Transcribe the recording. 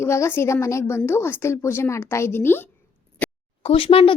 ಇವಾಗ ಸೀದಾ ಮನೆಗೆ ಬಂದು ಹೊಸ್ತಿಲ್ ಪೂಜೆ ಮಾಡ್ತಾ ಇದ್ದೀನಿ. ಕೂಷ್ಮಾಂಡ.